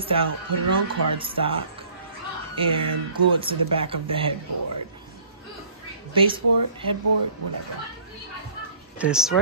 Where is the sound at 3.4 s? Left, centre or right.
Centre.